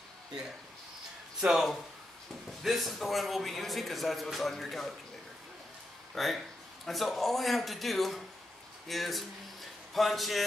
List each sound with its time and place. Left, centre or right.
1.4 s a man's voice: centre
6.1 s a man's voice: centre